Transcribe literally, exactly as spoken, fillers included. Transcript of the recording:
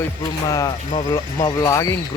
ఇప్పుడు మా మా మా వ్లాగింగ్.